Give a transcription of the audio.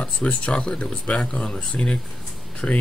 Swiss chocolate that was back on the Scenic tray.